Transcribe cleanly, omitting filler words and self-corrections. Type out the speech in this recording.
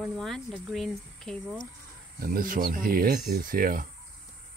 One, the green cable. And this one here is our